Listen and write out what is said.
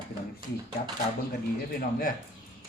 พี่น้อง FC จับตาเบิ่งกันดีเด้อพี่น้องเด้อ